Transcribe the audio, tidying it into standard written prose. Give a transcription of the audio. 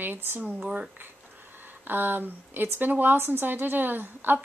Made some work. It's been a while since I did a